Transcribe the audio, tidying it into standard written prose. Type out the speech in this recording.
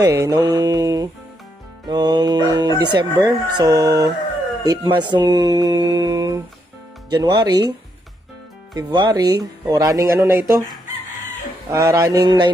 Eh, nung December. So, 8 months nung January, February, o running ano na ito? Running 9.